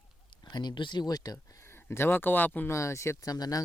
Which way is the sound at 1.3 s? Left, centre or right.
Left.